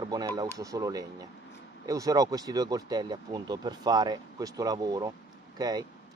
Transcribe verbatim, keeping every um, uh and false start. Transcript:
Carbonella uso solo legna e userò questi due coltelli appunto per fare questo lavoro, ok?